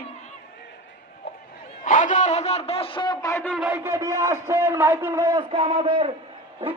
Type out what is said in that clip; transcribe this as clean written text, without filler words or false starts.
হাজার হাজার দর্শক মাইদুল ভাইকে নিয়ে আসছেন। মাইদুল ভাই আজকে আমাদের।